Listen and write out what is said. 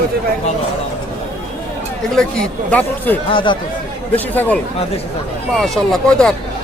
এগুলো কি দাঁত উঠছে? হ্যাঁ, দাঁত উঠছে। দেশি ছাগল? হ্যাঁ, দেশি ছাগল। মাশাআল্লাহ, কয় দাঁত?